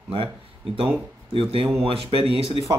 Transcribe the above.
né? Então eu tenho uma experiência de falar.